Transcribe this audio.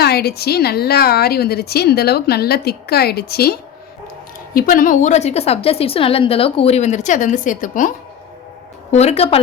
ஆயிடுச்சு, நல்லா ஆறி வந்துடுச்சு. இந்த அளவுக்கு நல்லா திக்காயிடுச்சு. இப்போ நம்ம ஊற வச்சிருக்க சப்ஜா சீட்ஸும் நல்லா இந்த அளவுக்கு ஊறி வந்துருச்சு. அதை வந்து சேர்த்துப்போம். ஒரு கப்.